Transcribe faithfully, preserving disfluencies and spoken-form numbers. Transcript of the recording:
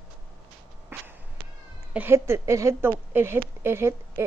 It hit the, it hit the, it hit, it hit, it.